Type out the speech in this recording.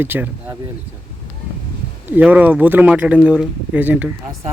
ఇచ్చారు. 50,000 ఇచ్చారు. ఎవరు బూతులు మాట్లాడింది? ఎవరు ఏజెంట్? ఆ.